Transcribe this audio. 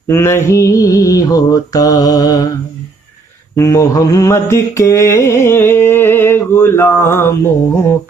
नहीं होता। मोहम्मद के गुलामों।